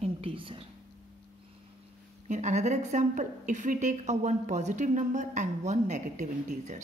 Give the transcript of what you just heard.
Integer. In another example, if we take a one positive number and one negative integer.